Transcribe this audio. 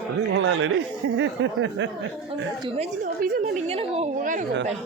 ഇത് കൊള്ളാലേടി. ചുമച്ചിന്റെ ഓഫീസിൽ ഇങ്ങനെ പോകാനൊക്കെ.